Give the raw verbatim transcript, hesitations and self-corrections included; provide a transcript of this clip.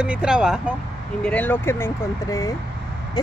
Mi trabajo y miren lo que me encontré.